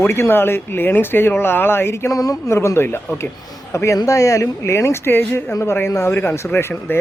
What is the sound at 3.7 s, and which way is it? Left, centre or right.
Speech, left.